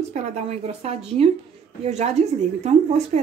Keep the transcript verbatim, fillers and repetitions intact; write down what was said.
Para ela dar uma engrossadinha e eu já desligo. Então, vou esperar.